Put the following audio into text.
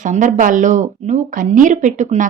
సందర్భాల్లో నువ్వు కన్నీరు పెట్టుకున్న.